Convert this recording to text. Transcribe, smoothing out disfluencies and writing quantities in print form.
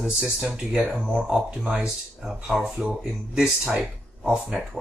The system to get a more optimized power flow in this type of network.